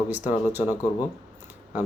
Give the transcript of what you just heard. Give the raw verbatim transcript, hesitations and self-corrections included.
বিস্তার আলোচনা করব।